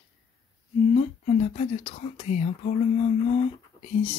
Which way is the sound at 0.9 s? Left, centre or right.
Left.